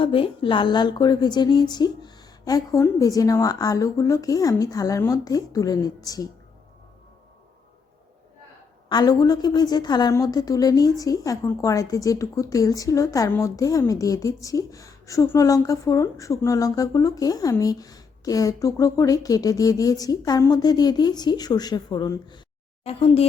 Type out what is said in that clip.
লাল লাল করে ভেজে নিয়েছি। এখন ভেজে নেওয়া আলুগুলোকে আমি থালার মধ্যে তুলে নিচ্ছি। আলুগুলোকে ভেজে থালার মধ্যে তুলে নিয়েছি। এখন কড়াইতে যেটুকু তেল ছিল তার মধ্যে আমি দিয়ে দিচ্ছি শুকনো লঙ্কা ফোড়ন। শুকনো লঙ্কাগুলোকে আমি টুকরো করে কেটে দিয়ে দিয়েছি। তার মধ্যে দিয়ে দিয়েছি সর্ষে ফোড়ন। এখন দিয়ে